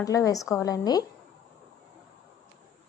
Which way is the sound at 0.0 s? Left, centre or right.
Centre.